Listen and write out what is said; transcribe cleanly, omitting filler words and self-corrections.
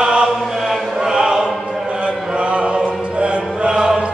Round and round and round and round.